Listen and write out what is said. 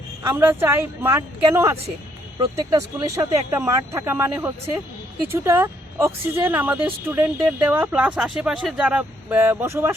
আমরা চাই মাঠ কেন আছে, প্রত্যেকটা স্কুলের সাথে একটা মাঠ থাকা মানে হচ্ছে কিছুটা অক্সিজেন আমাদের স্টুডেন্টদের দেওয়া, প্লাস আশেপাশে যারা বসবাস।